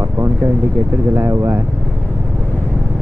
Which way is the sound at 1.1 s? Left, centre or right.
Right.